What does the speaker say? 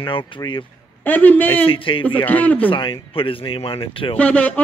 No three of Every man I see Tavion is accountable sign put his name on it too. For their